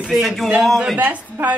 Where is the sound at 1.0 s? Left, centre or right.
Right.